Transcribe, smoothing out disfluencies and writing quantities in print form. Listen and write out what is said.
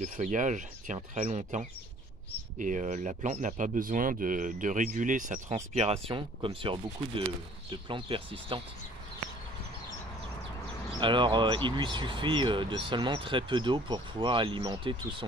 Le feuillage tient très longtemps et la plante n'a pas besoin de réguler sa transpiration comme sur beaucoup de plantes persistantes. Alors il lui suffit de seulement très peu d'eau pour pouvoir alimenter tout son